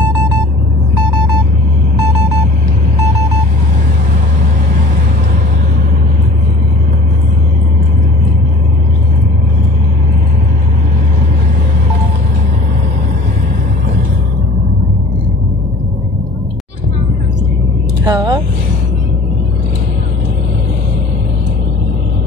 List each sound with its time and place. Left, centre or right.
18.0 s vehicle: centre